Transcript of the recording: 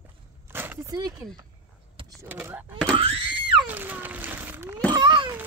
چی کنی؟ شو.